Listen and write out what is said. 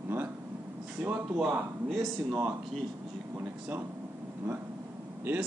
Não é? Se eu atuar nesse nó aqui de conexão, não é?